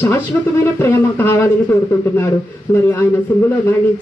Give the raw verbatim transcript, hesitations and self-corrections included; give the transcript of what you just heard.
శాశ్వతమైన ప్రేమ కావాలని కోరుకుంటున్నాడు. మరి ఆయన సిలువలో మరణించి.